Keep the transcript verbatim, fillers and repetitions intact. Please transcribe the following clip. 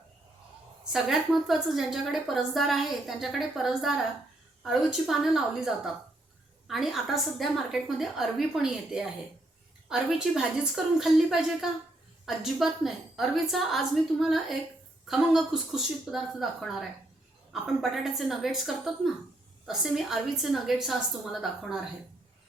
सगळ्यात महत्त्वाचं, ज्यांच्याकडे परसदार आहे त्यांच्याकडे परसदारात अळूची पानं लावली जातात आणि आता सध्या मार्केटमध्ये अरवी पण येते आहे. अरवीची भाजीच करून खाल्ली पाहिजे का? अजिबात नाही. अरवीचा आज मी तुम्हाला एक खमंग खुसखुशीत पदार्थ दाखवणार आहे. आपण बटाट्याचे नगेट्स करतो ना, तसे मी अरवीचे नगेट्स आज तुम्हाला दाखवणार आहे.